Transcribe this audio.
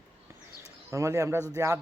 Normally আমরা যদি আত।